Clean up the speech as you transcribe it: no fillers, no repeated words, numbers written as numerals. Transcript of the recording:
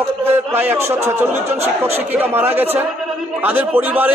প্রায় 146 জন শিক্ষক শিক্ষিকা মারা গেছেন, তাদের পরিবারে।